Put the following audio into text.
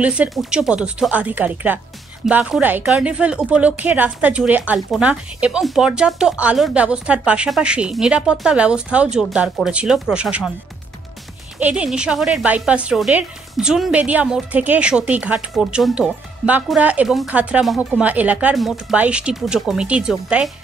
পুলিশের উচ্চপদস্থ আধিকারিকরা। বাঁকুড়ায় কার্নিভাল উপলক্ষে রাস্তা জুড়ে আলপনা এবং পর্যাপ্ত আলোর ব্যবস্থার পাশাপাশি নিরাপত্তা ব্যবস্থাও জোরদার করেছিল প্রশাসন। এদিন শহরের বাইপাস রোডের জুনবেদিয়া মোড় থেকে সতীঘাট পর্যন্ত বাঁকুড়া এবং খাতড়া মহকুমা এলাকার মোট 22টি পুজো কমিটি যোগ দেয়।